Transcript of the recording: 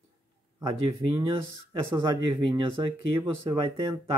Adivinhas, essas adivinhas aqui você vai tentar.